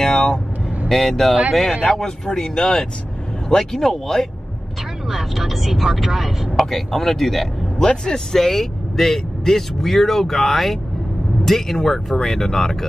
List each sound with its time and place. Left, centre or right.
0.0 s vehicle: centre
0.8 s speech: centre
1.9 s speech: centre
3.4 s speech: centre
5.1 s speech: centre
6.6 s speech: centre
7.8 s speech: centre
8.4 s speech: centre